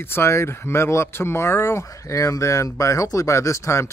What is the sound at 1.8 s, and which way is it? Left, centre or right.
A man's voice, left.